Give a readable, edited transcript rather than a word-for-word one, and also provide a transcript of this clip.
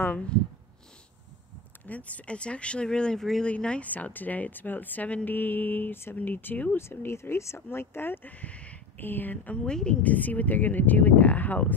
It's actually really, really nice out today. It's about 70, 72, 73, something like that. And I'm waiting to see what they're going to do with that house.